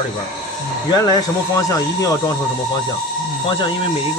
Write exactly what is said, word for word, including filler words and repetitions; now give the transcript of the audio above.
里边，原来什么方向一定要装成什么方向，方向因为每一个。